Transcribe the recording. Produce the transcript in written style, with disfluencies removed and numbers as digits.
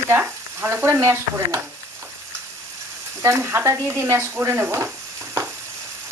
এটা ভালো করে ম্যাশ করে নেব। এটা আমি হাতা দিয়ে দিয়ে ম্যাশ করে নেব।